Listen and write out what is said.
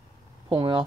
Pulling off.